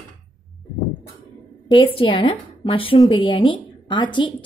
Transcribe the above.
டேஸ்டியான மஷ்ரூம் பிரியாணி ஆச்சி.